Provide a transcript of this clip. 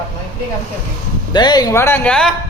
இப்படி காமிச்சா. டேய், இங்க வாடாங்க.